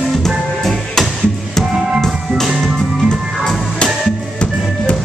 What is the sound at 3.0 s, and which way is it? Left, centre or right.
Music, centre.